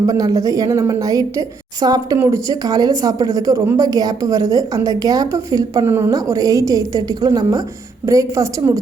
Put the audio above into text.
ரொம்ப நல்லது. ஏன்னா நம்ம நைட்டு சாப்பிட்டு முடித்து காலையில் சாப்பிட்றதுக்கு ரொம்ப கேப்பு வருது. அந்த கேப்பை ஃபில் பண்ணணுன்னா ஒரு 8, 8:30க்குள்ளே நம்ம பிரேக்ஃபாஸ்ட்டு.